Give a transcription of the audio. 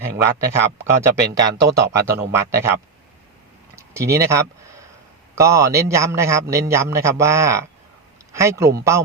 แห่งรัฐนะครับ ก็จะเป็นการโต้ตอบอัตโนมัตินะครับ ทีนี้นะครับ ก็เน้นย้ำนะครับ เน้นย้ำนะครับว่า ให้กลุ่มเป้า